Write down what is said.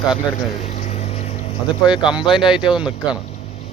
Current എടുക്കുന്ന video. അതിപ്പോൾ ഈ കംപ്ലൈന്റ് ആയിട്ട് അത് നിൽക്കുകയാണ്.